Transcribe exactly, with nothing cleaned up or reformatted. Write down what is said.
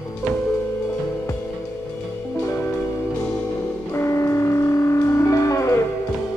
(no speech)